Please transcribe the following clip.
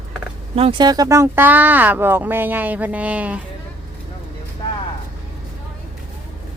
น้องเชอกับน้องต้าบอกแม่ใหญ่เพิ่นแน่ น้องเดลต้า.